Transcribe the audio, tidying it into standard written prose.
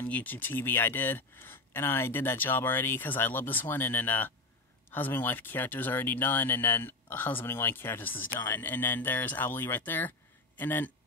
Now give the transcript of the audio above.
YouTube TV I did. And I did that job already because I love this one. And then husband and wife character's already done. And then husband and wife characters is done. And then there's Albolene right there. And then